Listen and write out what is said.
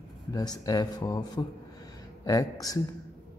plus f of x.